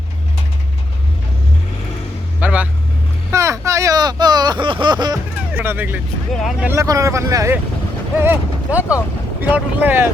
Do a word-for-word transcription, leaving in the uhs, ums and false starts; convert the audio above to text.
ಬರ್ಬಾ. ಹಾ, ಅಯ್ಯೋ, ಮೆಲ್ಲ ಕೊನರೆ ಬನ್ಲೆ. ಏ ಏ, ಯಾಕೋ ವಿರಾಟ್ ಉಳ್ಳೆ.